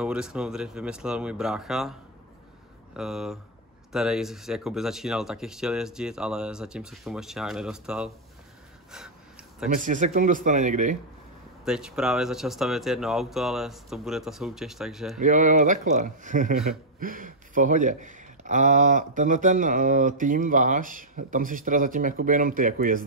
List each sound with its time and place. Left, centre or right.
0.0 s speech: centre
3.0 s speech: centre
8.9 s gasp: centre
9.8 s speech: right
11.6 s speech: centre
15.1 s speech: right